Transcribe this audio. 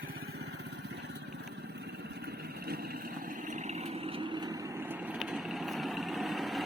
(no speech)